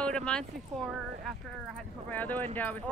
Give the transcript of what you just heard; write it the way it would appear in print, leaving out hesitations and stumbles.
A month before, after I had to put my other one down before.